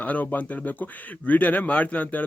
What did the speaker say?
ನಾನು ಒಬ್ಬ ಅಂತ ಹೇಳ್ಬೇಕು. ವಿಡಿಯೋನೇ ಮಾಡ್ತೀನಿ ಅಂತ.